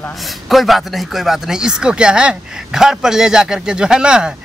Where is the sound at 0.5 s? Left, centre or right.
Centre.